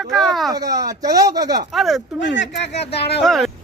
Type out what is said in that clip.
কাকা, চালাও কাকা। আরে তুমি কাকা দাঁড়াও। এই।